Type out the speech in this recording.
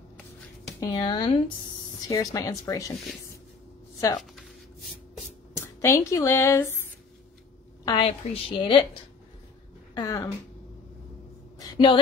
And here's my inspiration piece. So, thank you, Liz. I appreciate it. No,